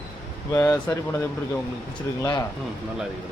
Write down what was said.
இப்போ சரி பண்ணது எப்படி இருக்கு உங்களுக்கு? பிடிச்சிருக்குங்களா? நல்லா இருக்குது.